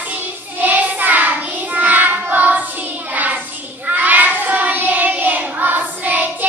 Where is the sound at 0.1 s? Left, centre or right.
Right.